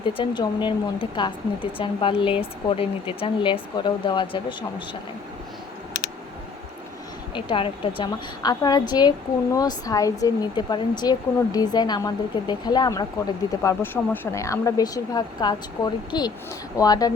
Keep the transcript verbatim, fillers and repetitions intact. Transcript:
চান, জমিনের মধ্যে কাজ নিতে চান বা লেস করে নিতে চান, লেস করেও দেওয়া যাবে, সমস্যা নেই। এটা আরেকটা জামা। আপনারা যে কোনো সাইজের নিতে পারেন, যে কোনো ডিজাইন আমাদেরকে দেখালে আমরা করে দিতে পারবো, সমস্যা নেই। আমরা বেশিরভাগ কাজ করি কি অর্ডার।